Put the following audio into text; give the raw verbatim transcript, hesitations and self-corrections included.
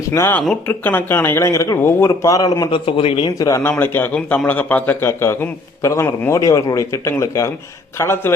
நூற்றுக்கணக்கான இளைஞர்கள் ஒவ்வொரு பாராளுமன்ற தொகுதிகளையும் திரு அண்ணாமலைக்காகவும் தமிழக பாஜகவுக்காகவும் பிரதமர் மோடி அவர்களுடைய திட்டங்களுக்காகவும் களத்தில்.